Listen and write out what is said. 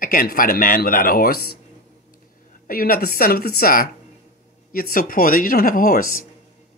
I can't fight a man without a horse. Are you not the son of the Tsar? Yet so poor that you don't have a horse.